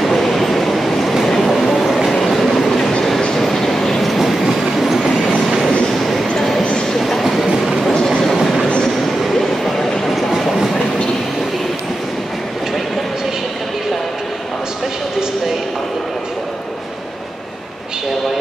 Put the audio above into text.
The train composition can be found on a special display on the platform. Share.